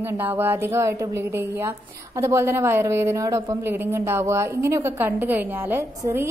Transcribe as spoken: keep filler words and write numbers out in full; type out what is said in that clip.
ഉണ്ടാവുക, അധികമായിട്ട് ബ്ലീഡ് ചെയ്യുക, അതുപോലെ തന്നെ വയറുവേദനയോടൊപ്പം ബ്ലീഡിങ് ഉണ്ടാവുക, ഇങ്ങനെയൊക്കെ കണ്ടു കഴിഞ്ഞാൽ ചെറിയ